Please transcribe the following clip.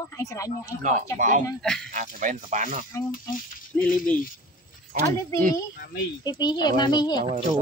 អញស្រឡាញ់នាងអញខកចិត្តណា អាសវែនសវ៉ាន់ អញ នេះលីប៊ី អូលីប៊ី ម៉ាមី លីប៊ីហៀម៉ាមីហៀ។